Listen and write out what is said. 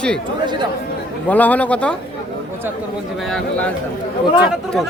বলা হলো কত? 75 বলছি ভাই, লাস্ট দাম। 75।